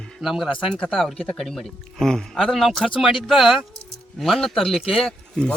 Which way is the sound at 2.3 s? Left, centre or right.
Centre.